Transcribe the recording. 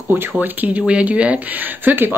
Úgyhogy kígyójegyűek. Főképp.